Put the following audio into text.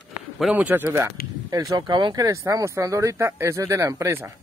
Bueno, muchachos, vean, el socavón que les estaba mostrando ahorita, eso es de la empresa.